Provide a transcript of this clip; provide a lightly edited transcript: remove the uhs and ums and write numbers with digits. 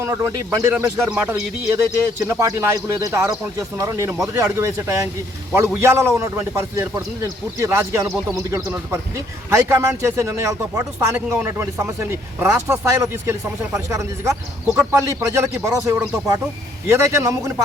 ఉన్నటువంటి బండి రమేష్ గారి మాటలు ఇది. ఏదైతే చిన్నపాటి నాయకులు ఏదైతే ఆరోపణలు చేస్తున్నారో నేను మొదటి అడుగు వేసే టయానికి వాళ్ళు ఉయ్యాలలో ఉన్నటువంటి పరిస్థితి ఏర్పడుతుంది. నేను పూర్తి రాజకీయ అనుభవంతో ముందుకెళ్తున్న పరిస్థితి. హైకమాండ్ చేసే నిర్ణయాలతో పాటు స్థానికంగా ఉన్నటువంటి సమస్యల్ని రాష్ట్ర స్థాయిలో తీసుకెళ్లి సమస్యల పరిష్కారం దిశగా కూకట్పల్లి ప్రజలకి భరోసా ఇవ్వడంతో పాటు ఏదైతే నమ్ముకుని.